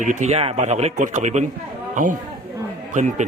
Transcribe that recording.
อยุธยาบ่าวเฒ่าก็เลยกดเข้าไปเบิ่งเอ้า เพิ่นเป็น